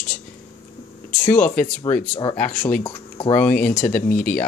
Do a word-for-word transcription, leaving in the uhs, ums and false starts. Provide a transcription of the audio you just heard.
Two of its roots are actually growing into the media.